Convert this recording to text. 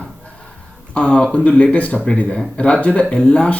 ಒಂದು latest update ಇದೆ. ರಾಜ್ಯದ ಎಲ್ಲ.